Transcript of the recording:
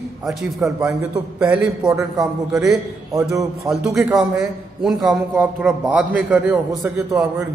Achieve कर पाएंगे। तो पहले इंपॉर्टेंट काम को करें और जो फालतू के काम हैं उन कामों को आप थोड़ा बाद में करें, और हो सके तो आप अगर